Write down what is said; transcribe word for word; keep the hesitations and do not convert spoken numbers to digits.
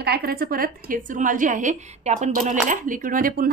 काय करायचं, परत हेच रुमाल जे आहे ते आपण बनवलेल्या लिक्विडमध्ये पुन्हा.